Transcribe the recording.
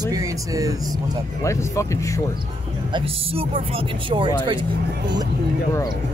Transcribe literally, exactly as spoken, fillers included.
Experiences. What's up? Life is fucking short. Life is super fucking short. Like, it's crazy. Bro.